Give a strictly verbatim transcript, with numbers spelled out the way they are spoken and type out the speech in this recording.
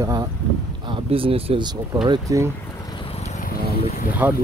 Are, are businesses operating, uh, like the hardware.